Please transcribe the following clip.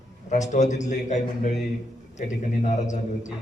राष्ट्रवादीतले काही मंडळी त्या ठिकाणी नाराज झाली होती.